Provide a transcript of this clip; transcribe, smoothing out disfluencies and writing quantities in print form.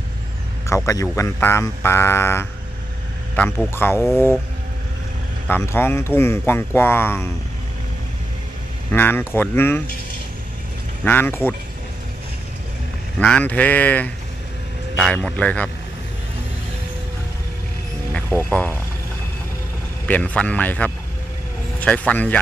เขาก็อยู่กันตามป่า ตามภูเขา ตามท้องทุ่งกว้างๆ งานขน งานขุด งานเท ได้หมดเลยครับ แมคโครก็เปลี่ยนฟันใหม่ครับ ใช้ฟันใหญ่